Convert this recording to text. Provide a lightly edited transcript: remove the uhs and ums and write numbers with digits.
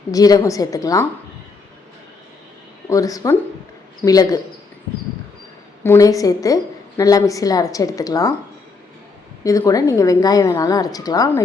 ஜீரகம் சேர்த்துக்கலாம். ஒரு ஸ்பூன் மிளகு, மூணையும் சேர்த்து நல்லா மிக்சியில் அரைச்சி எடுத்துக்கலாம். இது கூட நீங்கள் வெங்காயம் வேணாலும் அரைச்சிக்கலாம். நான்